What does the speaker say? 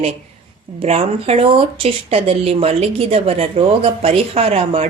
ಬ್ರಾಹ್ಮಣೋಚ್ಛಿಷ್ಟದಲ್ಲಿ ಮಲಗಿದವರ ರೋಗ ಪರಿಹಾರ.